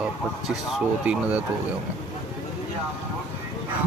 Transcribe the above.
2500 3000 तो हो गए होंगे।